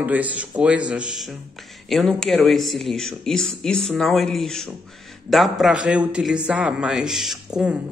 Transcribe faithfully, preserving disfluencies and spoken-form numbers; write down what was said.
Essas coisas. Eu não quero esse lixo. Isso, isso não é lixo. Dá para reutilizar, mas como?